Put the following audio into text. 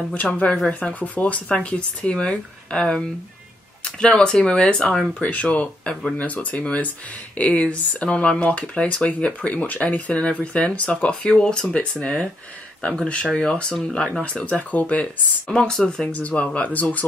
Which I'm very, very thankful for, so thank you to Temu. If you don't know what Temu is, I'm pretty sure everybody knows what Temu is. It is an online marketplace where you can get pretty much anything and everything. So I've got a few autumn bits in here that I'm going to show you, some like nice little decor bits, amongst other things as well. Like there's all sorts.